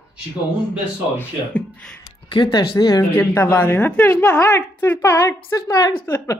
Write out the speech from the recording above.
Shiko, unë besoj që Kjo tash është kem tavanin. Aty është më hark, këtu është pa hark, pse është më hark?